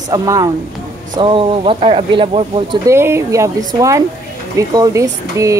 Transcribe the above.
Amount. So what are available for today? We have this one. We call this the